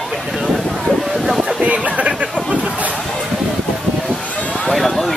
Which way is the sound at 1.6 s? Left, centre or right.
Right.